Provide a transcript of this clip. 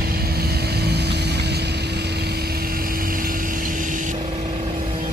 (no speech)